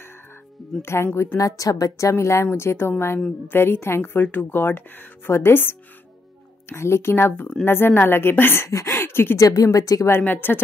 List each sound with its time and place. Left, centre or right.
0.8 s speech: left
1.3 s a woman's voice: left
8.6 s speech: left
9.4 s speech: left
10.2 s a woman's voice: left